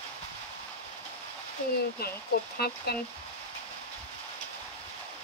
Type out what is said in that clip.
คือหนังกดทับกัน